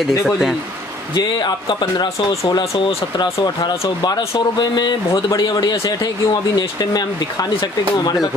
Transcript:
देखो जी, ये आपका 1500, 1600, 1700, 1800, 1200 रुपए में बहुत बढ़िया बढ़िया सेट है। क्यों अभी नेक्स्ट टाइम में हम दिखा नहीं सकते, क्यों हमारे पास।